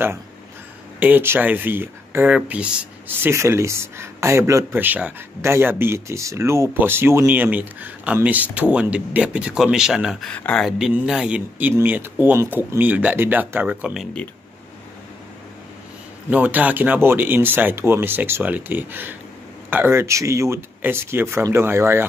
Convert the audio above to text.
HIV, herpes, syphilis, high blood pressure, diabetes, lupus, you name it. And Miss Stone, the deputy commissioner, are denying inmate home-cooked meal that the doctor recommended. Now, talking about the insight homosexuality, I heard 3 youth escape from down a Royal.